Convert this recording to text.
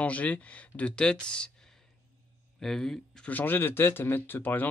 Changer de tête. Vous avez vu, je peux changer de tête et mettre par exemple.